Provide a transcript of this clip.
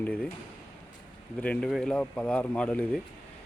ఇది 2016 మోడల్ ఇది.